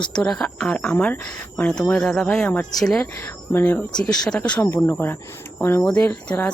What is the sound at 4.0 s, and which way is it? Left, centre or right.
Speech, centre.